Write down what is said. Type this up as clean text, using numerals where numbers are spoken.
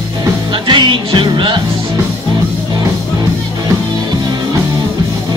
Dangerous.